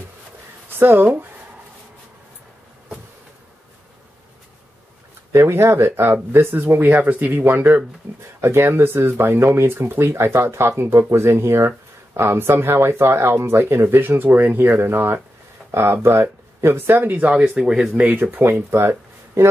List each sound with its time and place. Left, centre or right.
0.7 s speech: right
5.3 s speech: right
17.3 s speech: centre
17.9 s speech: right
18.2 s speech: right
18.7 s a sound: right